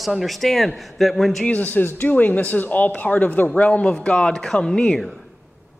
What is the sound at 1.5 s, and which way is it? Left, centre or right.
Speech, left.